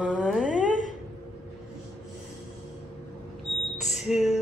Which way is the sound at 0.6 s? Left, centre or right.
Left.